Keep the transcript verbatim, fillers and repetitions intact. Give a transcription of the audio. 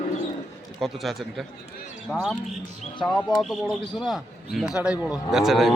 কত চাচ্ছেন এটা? দাম চাওয়া পাওয়া তো বড় কিছু না, বেচাটাই বড়। বেচাটাই।